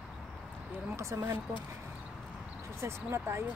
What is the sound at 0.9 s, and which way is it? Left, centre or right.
Speech, right.